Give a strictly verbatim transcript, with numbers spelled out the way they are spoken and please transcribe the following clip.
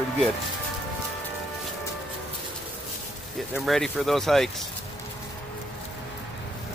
Pretty good. Getting them ready for those hikes.